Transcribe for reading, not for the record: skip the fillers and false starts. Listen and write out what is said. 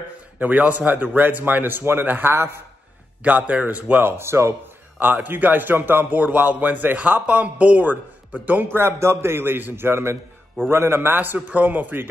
And we also had the Reds minus 1.5 got there as well. So if you guys jumped on board Wild Wednesday, hop on board, but don't grab Dub Day, ladies and gentlemen. We're running a massive promo for you.